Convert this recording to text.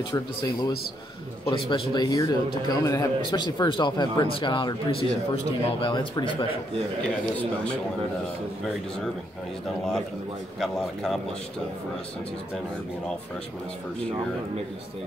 Trip to St. Louis. What a special day here to come and have, especially first off, have Brenton Scott honored preseason first team All Valley. That's pretty special. Yeah, it is special and very deserving. He's done a lot, got a lot accomplished for us since he's been here, being all freshman his first year. And